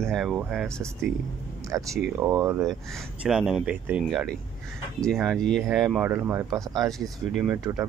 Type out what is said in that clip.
है वो है सस्ती, अच्छी और चलाने में बेहतरीन गाड़ी। जी हाँ जी, ये है मॉडल हमारे पास आज की इस वीडियो में टोयोटा।